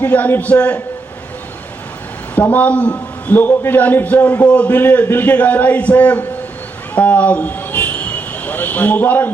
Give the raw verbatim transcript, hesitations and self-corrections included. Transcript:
की जानिब से, तमाम लोगों की जानिब से उनको दिल दिल की गहराई से मुबारक।